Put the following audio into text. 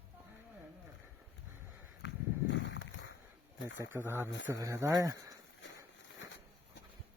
Дивіться, як тут гарно це виглядає.